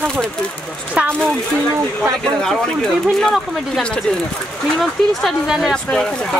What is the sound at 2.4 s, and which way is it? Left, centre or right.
Speech, centre.